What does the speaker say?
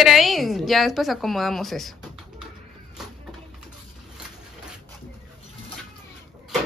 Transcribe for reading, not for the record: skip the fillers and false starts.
Ahí, ya después acomodamos eso.